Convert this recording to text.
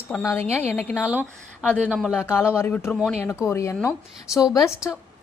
பண்ணாதீங்க. என்றைக்குனாலும் அது நம்மளை காலை வாரி விட்டுருமோன்னு எனக்கு ஒரு எண்ணம். So best.